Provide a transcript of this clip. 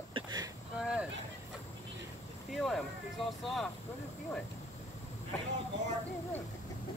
Go ahead. Feel him. He's all soft. Go ahead, feel it.